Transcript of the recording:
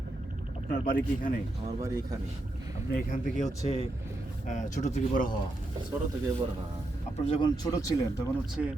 আপনার বাড়ি কি এখানে? আমার বাড়ি এখানে। আপনি এখান থেকে হচ্ছে ছোট থেকে বড় হওয়া? ছোট থেকে বড় হওয়া। আপনার যখন ছোট ছিলেন তখন হচ্ছে।